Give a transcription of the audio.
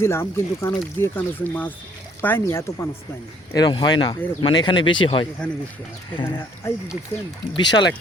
দিলাম, কিন্তু কানস দিয়ে কানসে মাছ পাইনি, এত পানস পাইনি। এরকম হয় না, এরকম। মানে এখানে বেশি হয়। এখানে বেশি হয়। এখানে এই যে দেখছেন বিশাল।